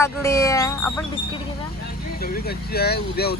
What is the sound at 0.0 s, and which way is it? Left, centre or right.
Speech, centre.